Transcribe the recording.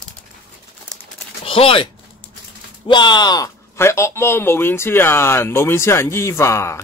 開，哇！係惡魔幪面超人，幪面超人 EVA。